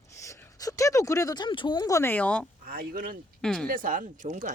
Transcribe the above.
수태도 그래도 참 좋은 거네요. 아, 이거는 칠레산 좋은 거.